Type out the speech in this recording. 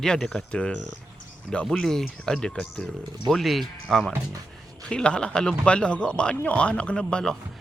Dia ada kata tak boleh, ada kata boleh. Ha, maknanya khilaf lah. Kalau balah kok banyak lah nak kena balah.